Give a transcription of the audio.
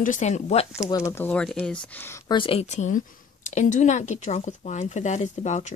Understand what the will of the Lord is. Verse 18, and do not get drunk with wine, for that is debauchery.